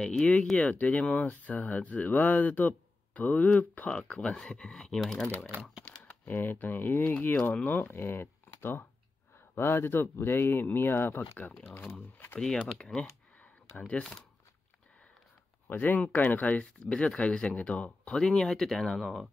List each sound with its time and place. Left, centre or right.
0.0 s speech: centre
0.6 s speech: left
3.9 s speech: centre
5.9 s speech: left
12.7 s speech: centre
15.7 s speech: left; by 19.2 s centre